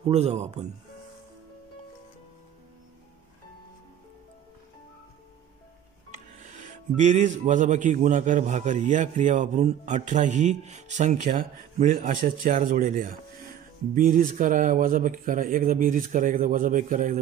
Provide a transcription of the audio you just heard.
पुढे जाऊ आपण. बेरीज, वजाबाकी, गुणाकार, भागाकार या क्रिया वापरून 18 ही संख्या मिळेल अशा 4 जोड्या लिहा. बेरीज करा, वजाबाकी करा, एकदा बेरीज करा, एकदा वजाबाकी करा, एकदा.